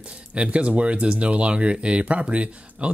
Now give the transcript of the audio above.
And because words is no longer a property, I only